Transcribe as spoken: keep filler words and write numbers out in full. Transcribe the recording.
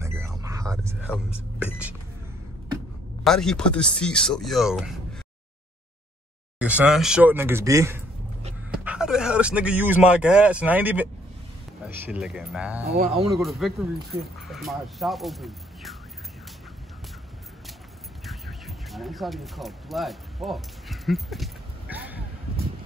Nigga, I'm hot as hell in this bitch. How did he put the seat so, yo? Son, short niggas be. How the hell this nigga use my gas and I ain't even. That shit looking nice. I want, I want to go to Victory and see if my shop open. The inside of your car black. Fuck.